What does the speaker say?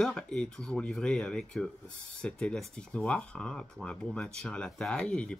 Est toujours livré avec cet élastique noir, hein, pour un bon maintien à la taille. Il est